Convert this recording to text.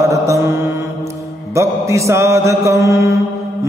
ભક્તિસાધકમ.